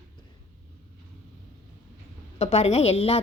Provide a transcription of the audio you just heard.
இப்போ பாருங்கள், எல்லா